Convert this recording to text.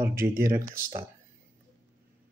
تجي direct لل stade.